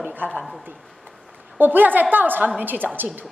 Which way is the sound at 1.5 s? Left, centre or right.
Right.